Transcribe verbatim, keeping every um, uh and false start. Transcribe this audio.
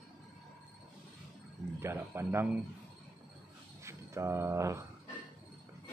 Jarak pandang sekitar.